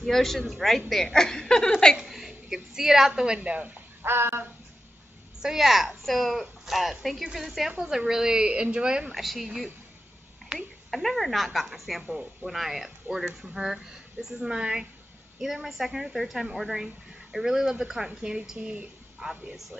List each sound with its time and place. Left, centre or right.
0.0 s a woman's voice: centre
2.0 s a woman's voice: centre
3.4 s speech: right
4.0 s speech: right
5.4 s a woman's voice: centre
7.7 s a woman's voice: centre
9.1 s a woman's voice: centre
10.5 s speech: right
10.9 s a woman's voice: centre; by 18.9 s right
19.1 s a woman's voice: centre